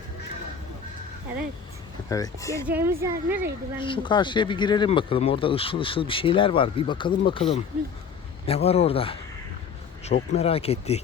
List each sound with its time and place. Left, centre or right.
2.0 s speech: centre
2.6 s speech: centre
3.8 s speech: centre